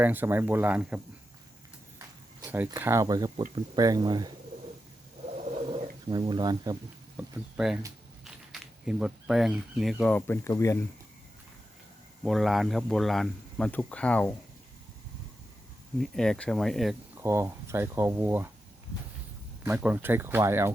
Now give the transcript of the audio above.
ป้งสมัยโบราณครับ ใส่ข้าวไปครับบดเป็นแป้งมา สมัยโบราณครับบดเป็นแป้ง เห็นบดแป้งนี่ก็เป็นกระเวียน โบราณครับโบราณมันทุกข้าว นี่แอกสมัยแอกคอใส่คอวัวสมัยก่อนใช้ควายเอา